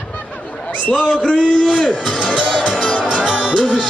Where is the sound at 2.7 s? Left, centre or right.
Left.